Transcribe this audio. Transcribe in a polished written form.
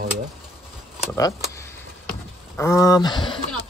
Oh yeah. It's not bad.